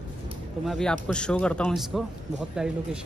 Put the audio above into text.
तो मैं अभी आपको शो करता हूँ इसको, बहुत प्यारी लोकेशन।